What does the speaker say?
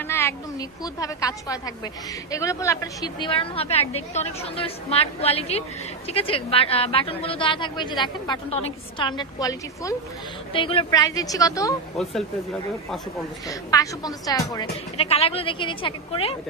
না, একদম নিখুঁত ভাবে কাজ করা থাকবে। এগুলো বলে আপনার শীত নিবারণ হবে আর দেখতে অনেক সুন্দর, স্মার্ট কোয়ালিটি, ঠিক আছে? বাটনগুলো দেওয়া থাকবে, এই যে দেখেন, বাটনটা অনেক standard quality full. তো এগুলোর প্রাইস দিচ্ছি কত? হোলসেল প্রাইস রাখবে 550 টাকা। 550 টাকা করে। এটা কালারগুলো দেখিয়ে দিচ্ছি এক এক করে। এটা।